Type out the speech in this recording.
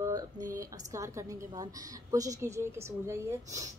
अपने अज़कार करने के बाद कोशिश कीजिए कि सो जाइए।